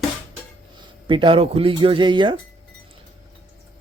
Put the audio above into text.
પિટારો ખુલી ગયો છે અહીંયા.